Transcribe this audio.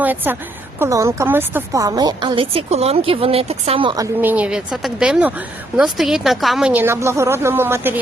Колонками, стовпами, але ці колонки, вони так само алюмінієві. Це так дивно. Воно стоїть на камені, на благородному матеріалі.